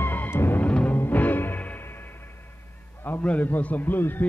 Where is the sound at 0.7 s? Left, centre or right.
Left.